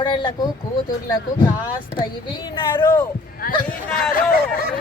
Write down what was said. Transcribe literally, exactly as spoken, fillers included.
కోడళ్లకు కూతుర్లకు కాస్త ఇవి వినరు, వినరు.